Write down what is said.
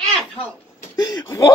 Asshole.